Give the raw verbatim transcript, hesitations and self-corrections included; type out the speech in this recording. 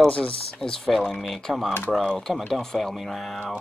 Else is, is failing me. Come on, bro. Come on, don't fail me now.